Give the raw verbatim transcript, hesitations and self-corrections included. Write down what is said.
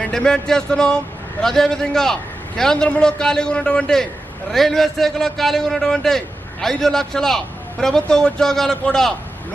మేము డిమాండ్ చేస్తున్నాం. మరి అదేవిధంగా కేంద్రంలో ఖాళీగా ఉన్నటువంటి, రైల్వే శాఖలో ఖాళీగా ఉన్నటువంటి ఐదు లక్షల ప్రభుత్వ ఉద్యోగాలు కూడా.